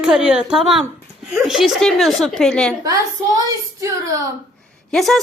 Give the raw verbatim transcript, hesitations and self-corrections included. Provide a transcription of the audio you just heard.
Çıkarıyor. Tamam. Bir şey istemiyorsun Pelin. Ben soğan istiyorum. Ya sen.